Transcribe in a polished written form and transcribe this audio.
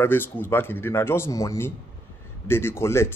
Private schools back in the day, na just money that they collect.